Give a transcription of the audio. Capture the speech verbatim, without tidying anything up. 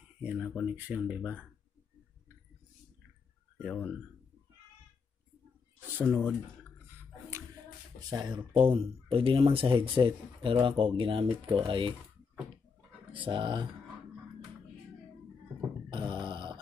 Yan ang connection, di ba? Yun. Sunod sa earphone. Pwede naman sa headset, pero ako ginamit ko ay sa uh,